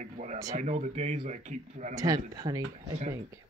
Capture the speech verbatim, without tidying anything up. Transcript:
Whatever. I know the days I keep. I don't tenth, honey, I think.